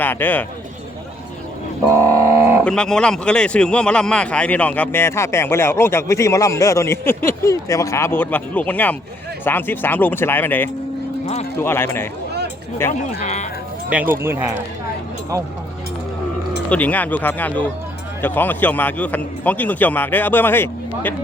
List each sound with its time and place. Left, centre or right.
0.0 s speech: centre
2.0 s a sound: centre
2.6 s speech: centre
13.0 s speech: left
14.1 s speech: centre
16.6 s speech: centre